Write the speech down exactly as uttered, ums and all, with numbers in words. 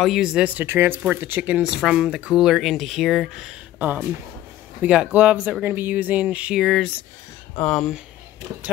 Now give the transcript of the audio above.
I'll use this to transport the chickens from the cooler into here. Um, we got gloves that we're gonna be using, shears, um,